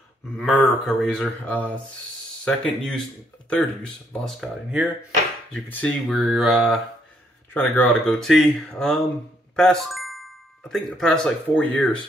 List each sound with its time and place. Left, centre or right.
0.4 s speech: centre